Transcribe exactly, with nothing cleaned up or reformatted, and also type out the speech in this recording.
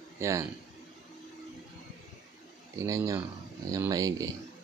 Yan. Tingnan nyo. Yan maigi.